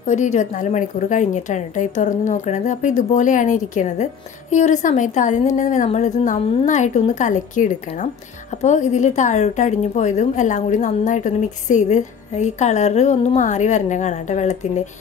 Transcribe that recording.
ഒരു 24 മണിക്കൂർ കഴിഞ്ഞിട്ടാണ് കേട്ടോ ഈ തുറന്ന് നോക്കണത്. അപ്പോൾ ഇതുപോലെയാണ് ഇരിക്കണത്. ഈ ഒരു സമയത്ത് ആദ്യം തന്നെ നമ്മളിത് നന്നായിട്ടൊന്ന് കലക്കിയെടുക്കണം. അപ്പോൾ ഇതിൽ താഴോട്ട് അടിഞ്ഞു പോയതും എല്ലാം കൂടി നന്നായിട്ടൊന്ന് മിക്സ് ചെയ്ത് ഈ കളറ് ഒന്ന് മാറി വരണ കാണാം കേട്ടോ വെള്ളത്തിന്റെ.